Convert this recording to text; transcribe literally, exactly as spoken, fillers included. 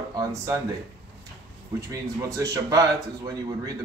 On Sunday, which means Motzei Shabbat is when you would read the